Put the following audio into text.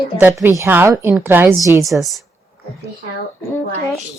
That we have in Christ Jesus. That we have in Christ.